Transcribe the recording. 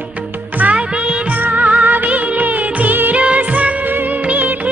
അതിരാവിലെ തിരുസന്നിധി.